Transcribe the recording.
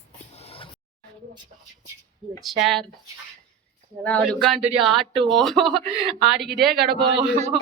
இந்த சேர் இதெல்லாம் அப்படி உட்காந்துட்டு ஆட்டுவோம், ஆடிக்கிட்டே கிடப்போம்.